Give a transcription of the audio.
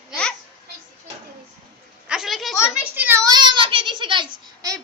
হ্যাঁ? খাইছি, সত্যি খাইছি। আসলে খেয়েছো? ওর মিষ্টি না, ওই আমাকে দিছে গাইস। এই।